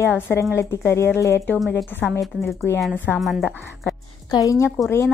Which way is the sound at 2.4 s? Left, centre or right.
Left.